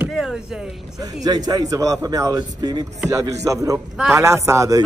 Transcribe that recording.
Entendeu, gente? É isso. Gente, é isso. Eu vou lá pra minha aula de spinning, porque vocês já viram que só virou palhaçada aí.